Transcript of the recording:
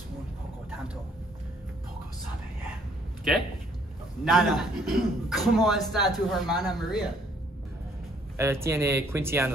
Un poco tanto. Poco sabe él. ¿Qué? Nada. ¿Cómo está tu hermana María? Ella tiene 15 años.